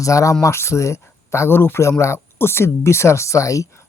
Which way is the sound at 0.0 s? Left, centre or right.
Left.